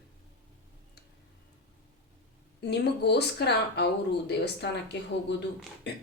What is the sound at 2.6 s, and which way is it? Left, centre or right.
A woman's voice, left.